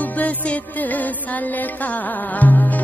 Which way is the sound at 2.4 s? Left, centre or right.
Left.